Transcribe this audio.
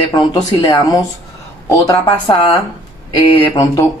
De pronto si le damos otra pasada, de pronto